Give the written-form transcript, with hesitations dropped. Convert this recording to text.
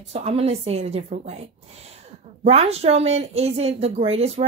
So I'm going to say it a different way. Braun Strowman isn't the greatest